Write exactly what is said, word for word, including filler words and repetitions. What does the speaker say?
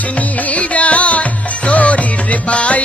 Neera sorry.